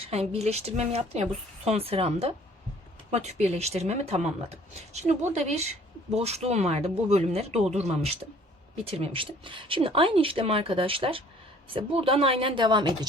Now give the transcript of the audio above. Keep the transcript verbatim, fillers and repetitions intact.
Hani birleştirmemi yaptım ya, bu son sıramda motif birleştirmemi tamamladım. Şimdi burada bir boşluğum vardı. Bu bölümleri doldurmamıştım. Bitirmemiştim. Şimdi aynı işlem arkadaşlar. İşte buradan aynen devam edeceğim.